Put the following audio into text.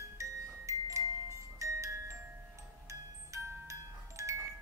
(no speech)